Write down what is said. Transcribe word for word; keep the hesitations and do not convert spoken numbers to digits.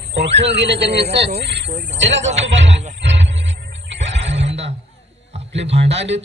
कोठून गेले तर हे सर चला गपचूप आता. मोहनदा, आपले भांडा आले.